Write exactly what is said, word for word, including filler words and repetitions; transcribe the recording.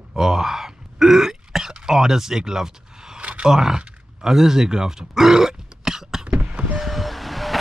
Oh. Oh, das ist ekelhaft. Oh, das ist ekelhaft.